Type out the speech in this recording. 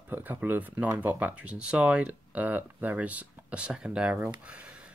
Put a couple of 9-volt batteries inside. There is a second aerial.